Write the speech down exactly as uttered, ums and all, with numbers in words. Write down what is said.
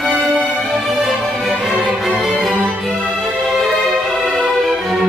(no speech)